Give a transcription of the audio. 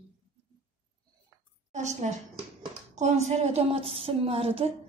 Arkadaşlar, konserve domatesim vardı.